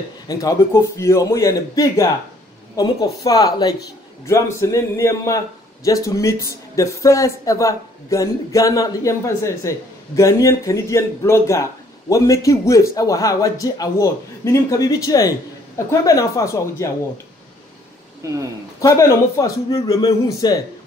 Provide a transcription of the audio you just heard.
Nka wobɛkɔ fie, ɔmo yɛ no big a ɔmo kɔfa like drums ne nneɛma just to meet the first ever Ghana, yɛmfa sɛ Ghanaian Canadian blogger wɔ making waves ɛwɔ ha a wagye award. Menim ka biribi kyerɛ yɛn, ɛkwan bɛn na afa so a wogye award? Kwan bɛn na ɔmo fa so wurawura mu ehu sɛ?